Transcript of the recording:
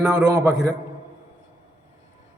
নাম রমা পাখিরা।